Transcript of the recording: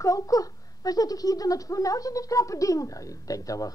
Koken? Waar zet ik hier dan het fornuis in dit krappe ding? Ja, ik denk dat we